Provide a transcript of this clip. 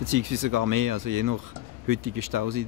Beziehungsweise sogar mehr, also je nach heutiger Stausee.